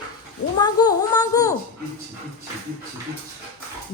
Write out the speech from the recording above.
ও মা গো, ও মা গো। দিচ্ছি দিচ্ছি দিচ্ছি দিচ্ছি।